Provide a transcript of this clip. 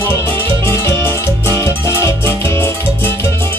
(no speech)